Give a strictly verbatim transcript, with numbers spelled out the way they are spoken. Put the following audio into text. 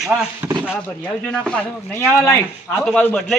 હા. હા, ભરી આવજો ના પાછું નહીં આવે લાઈટ. આ તો પાછું બદલાઈ.